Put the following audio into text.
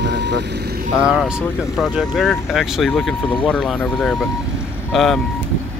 Minute, but all right, so looking at the project, they're actually looking for the water line over there, but